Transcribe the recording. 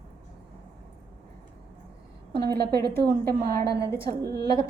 మనం ఇలా పెడుతూ ఉంటే మాడ అనేది చల్లగా.